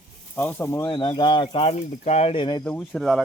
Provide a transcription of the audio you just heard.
पावसामुळे ना काढ नाही तर उशीर झाला.